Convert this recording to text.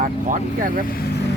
ขอนแก่นครับ